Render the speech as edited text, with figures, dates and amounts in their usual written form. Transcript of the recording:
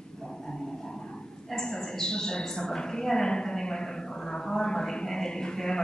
Nem érdemel. Ezt azért sosem szabad kijelenteni, majd amikor a harmadik, negyedik fél.